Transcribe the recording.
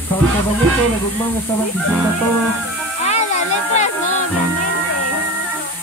Santo Domingo de Guzmán estaban diciendo todos. Ah, las letras no, obviamente.